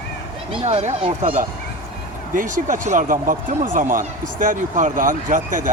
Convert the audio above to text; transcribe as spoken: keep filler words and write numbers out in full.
Minare ortada. Değişik açılardan baktığımız zaman ister yukarıdan, caddeden,